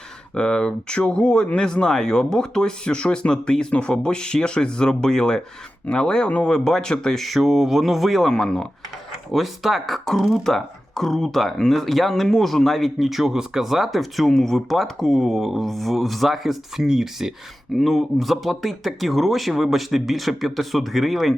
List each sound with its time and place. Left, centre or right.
0.3 s speech: centre
7.3 s speech: centre
8.3 s speech: centre
9.3 s speech: centre